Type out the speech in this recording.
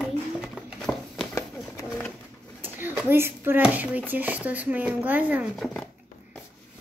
Вы спрашиваете, что с моим глазом?